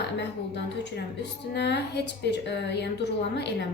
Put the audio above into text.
Məhluldan tökürəm üstünə. Heç bir yəni durulama eləmirəm.